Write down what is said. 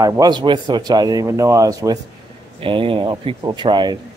I was with, which I didn't even know I was with. And, you know, people try.